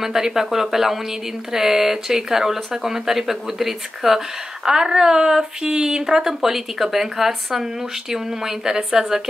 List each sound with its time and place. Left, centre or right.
0.0 s speech: centre